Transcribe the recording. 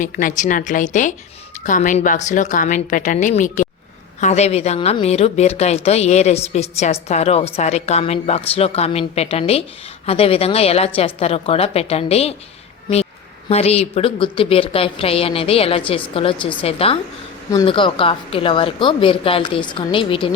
మీకు నచ్చినట్లయితే కామెంట్ బాక్స్లో కామెంట్ పెట్టండి. మీకు అదేవిధంగా మీరు బీరకాయతో ఏ రెసిపీస్ చేస్తారో ఒకసారి కామెంట్ బాక్స్లో కామెంట్ పెట్టండి. అదేవిధంగా ఎలా చేస్తారో కూడా పెట్టండి. మరి ఇప్పుడు గుత్తి బీరకాయ ఫ్రై అనేది ఎలా చేసుకోవాలో చూసేద్దాం. ముందుగా ఒక హాఫ్ కిలో వరకు బీరకాయలు తీసుకోండి. వీటిని